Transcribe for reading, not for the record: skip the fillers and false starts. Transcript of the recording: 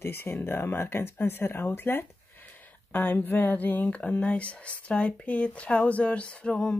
This in the Mark & Spencer outlet. I'm wearing a nice stripy trousers from